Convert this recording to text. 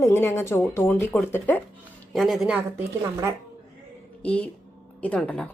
ഇങ്ങനെ അങ്ങ് തോണ്ടി കൊടുത്തിട്ട് ഞാൻ ഇതിനകത്തേക്ക് നമ്മുടെ ഈ ഇതുണ്ടല്ലോ.